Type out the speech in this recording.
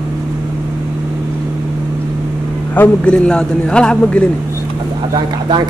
Waxba ma gelin lahaa haddana, hal xab ma gelin. Cadaanka, cadaanka.